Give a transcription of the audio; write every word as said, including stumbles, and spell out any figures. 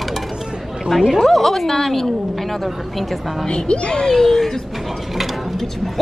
Ooh, oh, it's Nanami. I know the pink is Nanami. Just.